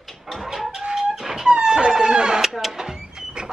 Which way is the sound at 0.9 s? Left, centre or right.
Centre.